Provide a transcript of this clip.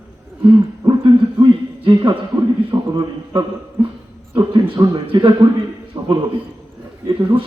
বলতেন যে তুই যেই কাজ করবি তুই সফল হবি ইনশাআল্লাহ, তোর টেনশন নেই, যেটা করবি সফল হবি। এটা।